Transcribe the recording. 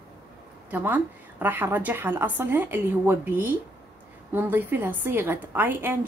تمام، راح نرجعها لأصلها اللي هو be ونضيف لها صيغة ing.